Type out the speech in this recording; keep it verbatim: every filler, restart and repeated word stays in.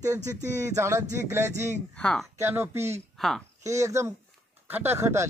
त्यांची ती झाडांची ग्लॅजिंग, हां कॅनोपी हां हे एकदम खटाखट आली.